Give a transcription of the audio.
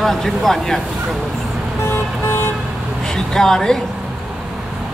Transilvania, ticălos. Și care